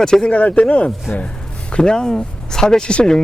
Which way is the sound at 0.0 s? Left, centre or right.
Centre.